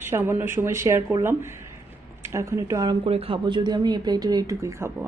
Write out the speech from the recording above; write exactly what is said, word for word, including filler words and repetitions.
সামান্য সময় শেয়ার করলাম। এখন একটু আরাম করে খাবো, যদি আমি এই প্লেটের এইটুকুই খাবো।